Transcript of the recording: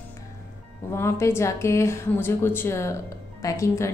वहाँ पे जाके मुझे कुछ पैकिंग करनी।